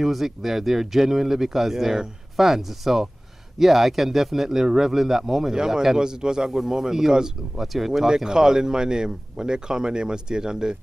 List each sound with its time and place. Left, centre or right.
0.0 s speech: centre
7.6 s speech: centre